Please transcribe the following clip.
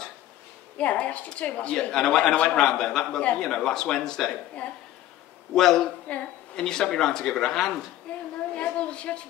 Yeah, I asked you to last week. And I went round there, that, you know, last Wednesday. Yeah. Well, yeah. And you sent me round to give her a hand. Yeah, no, yeah, well, she had to.